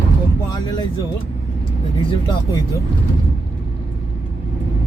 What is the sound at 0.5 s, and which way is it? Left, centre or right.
Speech, centre.